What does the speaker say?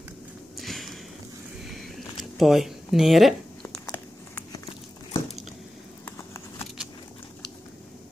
Poi nere.